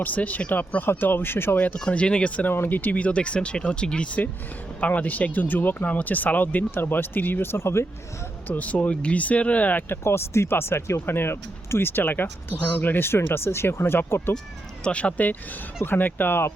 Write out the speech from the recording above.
করছে সেটা আপনারা হয়তো অবশ্যই সবাই এতক্ষণে জেনে গেছেন, অনেকেই টিভিতেও দেখছেন। সেটা হচ্ছে গ্রিসে বাংলাদেশি একজন যুবক, নাম হচ্ছে সালাউদ্দিন, তার বয়স 30 বছর হবে। তো গ্রিসের একটা কস দ্বীপ আছে আর কি, ওখানে টুরিস্ট এলাকা, তো ওখানে ওগুলো রেস্টুরেন্ট আছে, সে ওখানে জব করতো। তার সাথে ওখানে একটা